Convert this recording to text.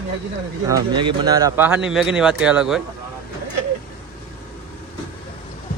હા, મેગી બનાવેલા. પહાડની મેગીની વાત કઈ અલગ હોય.